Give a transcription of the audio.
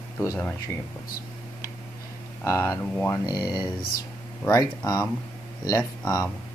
Those are my three inputs. And one is right arm, left arm,